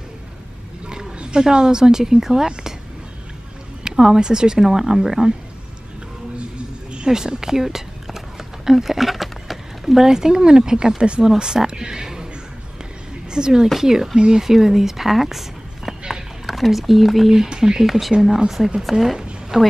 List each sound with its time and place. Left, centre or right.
0.8 s roaring cats: right
1.4 s a woman's voice: right
3.9 s a sound: centre
4.2 s a woman's voice: right
7.1 s speech: centre
8.6 s a sound: centre
10.0 s a woman's voice: right
13.3 s a woman's voice: right
14.1 s a woman's voice: right
14.4 s speech: centre
17.3 s a woman's voice: centre
18.8 s a woman's voice: centre